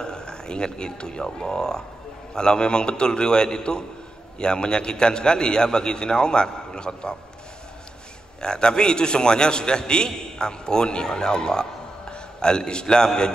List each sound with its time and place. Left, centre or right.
0.0 s a man's voice: left
8.4 s a man's voice: left